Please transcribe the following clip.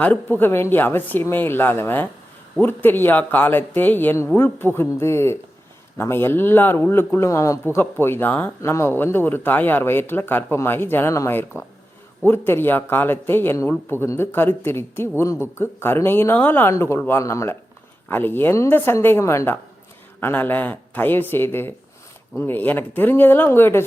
கருப்புக வேண்டிய அவசியமே இல்லாதவன் உர்த்தெரியா காலத்தே என் உள் புகுந்து, நம்ம எல்லார் உள்ளுக்குள்ளும் அவன் புகப்போய் தான் நம்ம வந்து ஒரு தாயார் வயிற்றில் கற்பமாகி ஜனனமாயிருக்கோம். உர்த்தெரியா காலத்தை என் உள் புகுந்து கருத்திருத்தி ஊன்புக்கு கருணையினால் ஆண்டு கொள்வான் நம்மளை. அதில் எந்த சந்தேகம் வேண்டாம். அதனால் தயவு செய்து எனக்கு தெரிஞ்சதெல்லாம் உங்கள்கிட்ட.